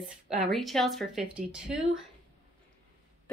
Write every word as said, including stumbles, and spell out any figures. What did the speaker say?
Uh, retails for fifty-two dollars.